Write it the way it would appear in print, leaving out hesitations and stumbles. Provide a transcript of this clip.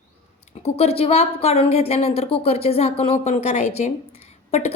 कुकरची वाफ काढून घेतल्यानंतर कुकरचे झाकण ओपन करायचे. पटकन.